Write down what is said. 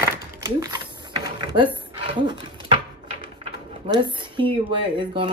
Oops. Let's see what is going